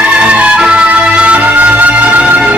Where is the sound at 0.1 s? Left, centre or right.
Right.